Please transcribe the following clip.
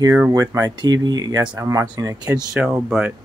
Here with my TV. Yes, I'm watching a kids show, but